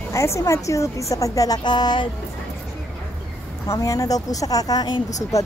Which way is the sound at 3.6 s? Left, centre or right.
Left.